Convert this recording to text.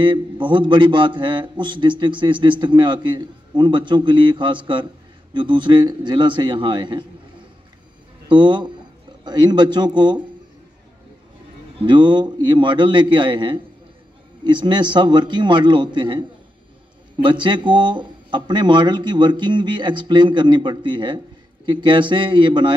ये बहुत बड़ी बात है उस डिस्ट्रिक्ट से इस डिस्ट्रिक्ट में आके उन बच्चों के लिए, खासकर जो दूसरे ज़िला से यहाँ आए हैं। तो इन बच्चों को जो ये मॉडल लेके आए हैं, इसमें सब वर्किंग मॉडल होते हैं। बच्चे को अपने मॉडल की वर्किंग भी एक्सप्लेन करनी पड़ती है कि कैसे ये बनाया।